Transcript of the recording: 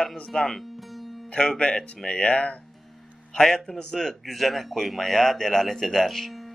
Günahlarınızdan tövbe etmeye, hayatınızı düzene koymaya delalet eder.